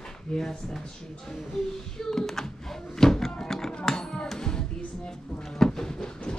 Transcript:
Yes, that's true too. Mom had one of these knit for.